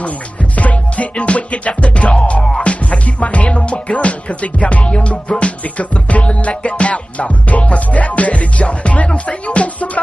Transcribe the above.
Straight getting wicked after dark. I keep my hand on my gun, 'cause they got me on the run. Because I'm feeling like an outlaw. Broke my stepdaddy jaw. Let them say you want somebody.